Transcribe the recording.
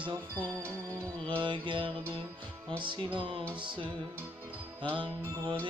Enfants regardent en silence un gros.